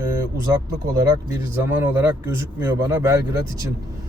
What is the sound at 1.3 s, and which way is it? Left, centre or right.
Speech, centre.